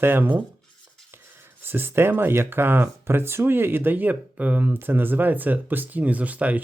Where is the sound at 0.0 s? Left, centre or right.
Right.